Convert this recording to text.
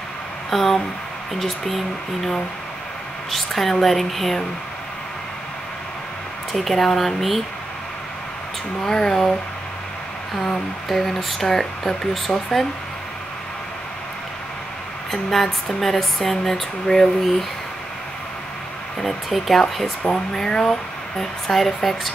And just being, you know, just kind of letting him take it out on me. Tomorrow, they're gonna start the busulfan, and that's the medicine that's really gonna take out his bone marrow. The side effects.